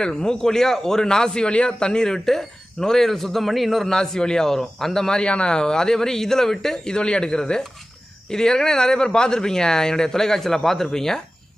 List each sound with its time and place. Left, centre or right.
0.0 s a man's voice: centre
3.8 s a man's voice: centre
5.2 s a man's voice: left